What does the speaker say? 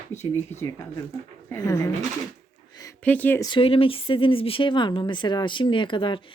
İçini ikisini kaldırdım. Ben de girdim. Peki söylemek istediğiniz bir şey var mı? Mesela şimdiye kadar.